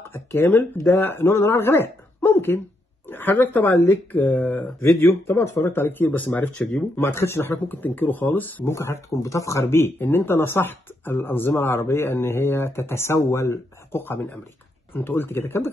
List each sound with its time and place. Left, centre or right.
0.0 s speech: left
7.5 s speech: left
8.7 s speech: left